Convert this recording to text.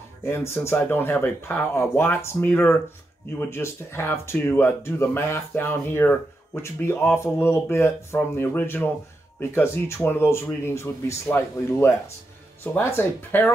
And since I don't have a watts meter, you would just have to do the math down here, which would be off a little bit from the original because each one of those readings would be slightly less. So that's a parallel.